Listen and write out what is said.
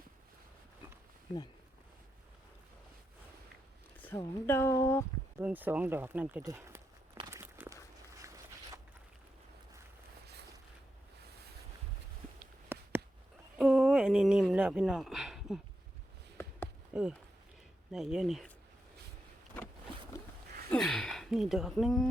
นั่น สองดอก เบิ่งสองดอกนั่นก็เด้อ โอ้ย อันนี้นิ่มแล้วพี่น้อง เออ ได้เยอะนี่ นี่ดอกหนึ่ง